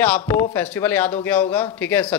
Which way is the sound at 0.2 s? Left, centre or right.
Centre.